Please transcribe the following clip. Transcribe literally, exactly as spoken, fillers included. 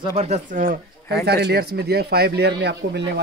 ज़बरदस्त कई सारे लेयर्स में दिया है, फाइव लेयर में आपको मिलने वाला।